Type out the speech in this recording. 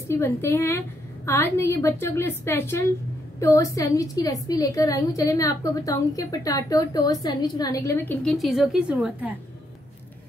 बनते हैं। आज मैं ये बच्चों के लिए special toast sandwich की रेसिपी लेकर आई हूँ। चलिए मैं आपको बताऊंगी कि potato toast sandwich बनाने के लिए मैं किन किन चीज़ों की ज़रूरत है।